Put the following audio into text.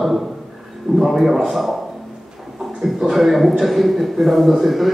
No había pasado. Entonces había mucha gente esperando ese tren.